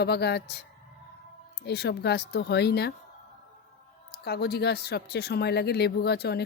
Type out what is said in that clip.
জবা গাছ, এসব গাছ তো হয়ই না। কাগজি গাছ সবচেয়ে সময় লাগে, লেবু গাছও অনেক।